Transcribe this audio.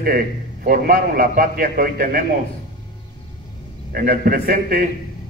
Que formaron la patria que hoy tenemos en el presente.